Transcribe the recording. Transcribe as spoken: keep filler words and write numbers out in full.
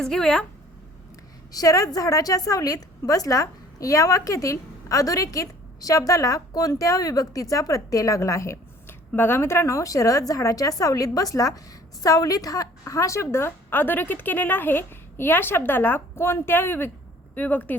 घेऊया. शरद झाडाच्या सावलीत बसला या वाक्यातील अधोरेखित शब्दाला कोणत्या विभक्तीचा प्रत्यय लागला आहे? बघा मित्रांनो, शरद झाडाच्या सावलीत बसला, सावलीत हा हा शब्द अधोरेखित केलेला आहे. या शब्दाला कोणत्या विभक् विभक्ती?